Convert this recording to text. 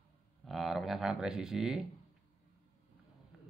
Nah, roknya sangat presisi.